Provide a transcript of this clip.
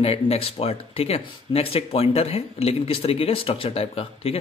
Next part, ठीक है। Next एक पॉइंटर है, लेकिन किस तरीके का, स्ट्रक्चर टाइप का, ठीक है।